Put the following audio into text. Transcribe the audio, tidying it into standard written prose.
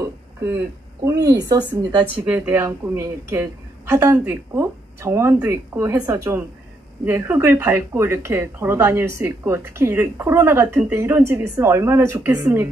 그 꿈이 있었습니다. 집에 대한 꿈이 이렇게 화단도 있고 정원도 있고 해서 좀 이제 흙을 밟고 이렇게 걸어 다닐 수 있고, 특히 코로나 같은 때 이런 집 있으면 얼마나 좋겠습니까?